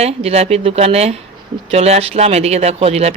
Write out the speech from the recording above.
জিলাপির দোকানে চলে আসলাম। এদিকে দেখো জিলাপি।